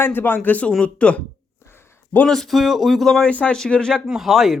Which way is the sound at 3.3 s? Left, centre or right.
Left.